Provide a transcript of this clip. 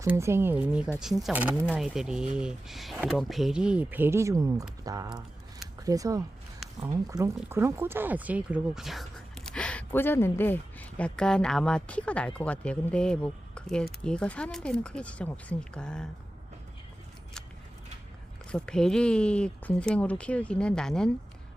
군생의 의미가 진짜 없는 아이들이 이런 베리 종류인가 보다. 그래서 그럼 꽂아야지. 그리고 그냥 꽂았는데 약간 아마 티가 날 것 같아요. 근데 뭐 그게 얘가 사는 데는 크게 지장 없으니까. 그래서 베리 군생으로 키우기는 나는.